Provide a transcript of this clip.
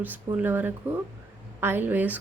స్పూన్ల వరకు ఆయిల్.